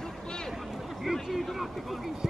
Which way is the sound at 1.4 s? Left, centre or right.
Centre.